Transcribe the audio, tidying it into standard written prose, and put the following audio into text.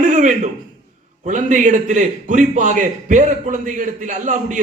அணுக வேண்டும். குழந்தை இடத்திலே, குறிப்பாக பேர குழந்தை இடத்தில் அல்லாஹ்வுடைய.